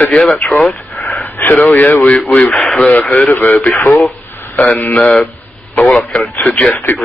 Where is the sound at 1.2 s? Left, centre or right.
Left.